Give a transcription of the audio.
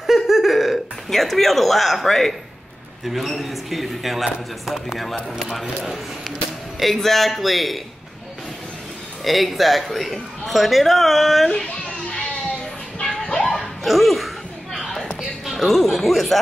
You have to be able to laugh, right? Humility is key. If you can't laugh at yourself, you can't laugh at nobody else. Exactly. Exactly. Put it on. Ooh. Ooh, who is that?